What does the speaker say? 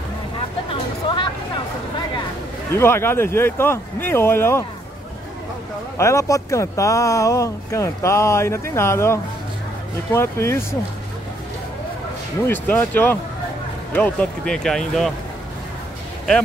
Não é rápido não, não sou rápido não, sou devagar. Devagar de jeito, ó. Nem olha, ó. Aí ela pode cantar, ó. Cantar, aí não tem nada, ó. Enquanto isso, num instante, ó. E olha o tanto que tem aqui ainda, ó. É.